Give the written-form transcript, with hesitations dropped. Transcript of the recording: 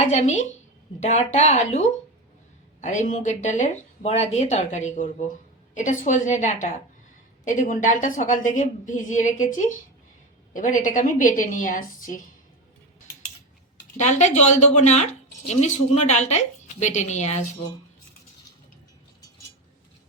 আজ আমি ডাঁটা আলু আর এই মুগের ডালের বড়া দিয়ে তরকারি করব। এটা সজনে ডাঁটা। এই দেখুন, ডালটা সকাল থেকে ভিজিয়ে রেখেছি। এবার এটাকে আমি বেটে নিয়ে আসছি। ডালটা জল দেবো না আর, এমনি শুকনো ডালটাই বেটে নিয়ে আসবো।